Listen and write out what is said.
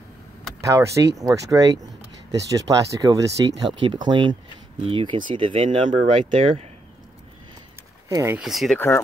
Power seat works great. This is just plastic over the seat, help keep it clean. You can see the VIN number right there. And you can see the current